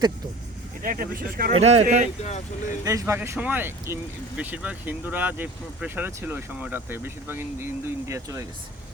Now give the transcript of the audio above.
তো এটা একটা বিশেষ কারণ হচ্ছে দেশ ভাগের সময় বেশিরভাগ হিন্দুরা যে প্রেসারে ছিল ওই সময়টাতে, বেশিরভাগ হিন্দু ইন্ডিয়া চলে গেছে।